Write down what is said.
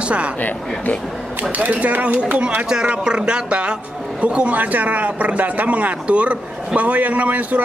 Secara hukum acara perdata mengatur bahwa yang namanya surat